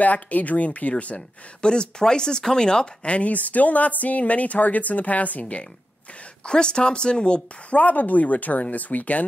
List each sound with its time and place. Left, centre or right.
0.0 s speech: left
1.6 s speech: left
6.4 s a woman's voice: left
7.8 s speech: left